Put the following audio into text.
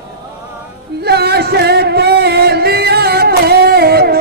लाशे को लिया गोद।